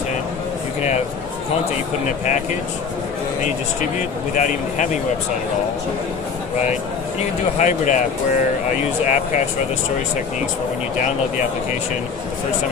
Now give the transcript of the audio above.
You can have content you put in a package and you distribute without even having a website at all, right? And you can do a hybrid app where I use AppCache or other storage techniques where when you download the application, the first time